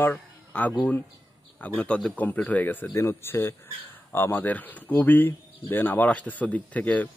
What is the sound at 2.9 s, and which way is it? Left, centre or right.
Speech, left.